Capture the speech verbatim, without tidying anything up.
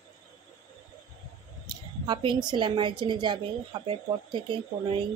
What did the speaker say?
Half inch সেলাই মার্জিনে যাবে। হাফের পর থেকে পনেরো ইঞ্চ।